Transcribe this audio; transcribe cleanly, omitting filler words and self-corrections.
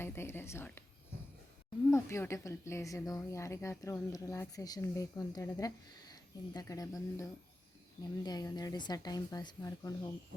ಇದೆ ಈ ರೆಸಾರ್ಟ್. ತುಂಬ ಬ್ಯೂಟಿಫುಲ್ ಪ್ಲೇಸ್ ಇದು. ಯಾರಿಗಾದರೂ ಒಂದು ರಿಲ್ಯಾಕ್ಸೇಷನ್ ಬೇಕು ಅಂತ ಹೇಳಿದ್ರೆ ಇಂಥ ಕಡೆ ಬಂದು ನೆಮ್ಮದಿಯಾಗಿ ಒಂದೆರಡು ದಿವಸ ಟೈಮ್ ಪಾಸ್ ಮಾಡ್ಕೊಂಡು ಹೋಗಿ.